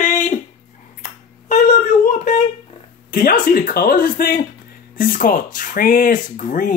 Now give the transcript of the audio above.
I love you, Warpaint. Can y'all see the colors of this thing? This is called Transgreen.